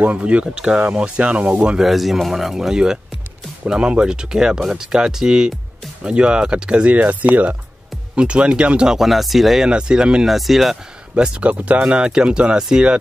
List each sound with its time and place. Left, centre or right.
0.0 s speech: right
1.8 s speech: centre
9.7 s speech: centre
10.2 s speech: centre
11.1 s speech: centre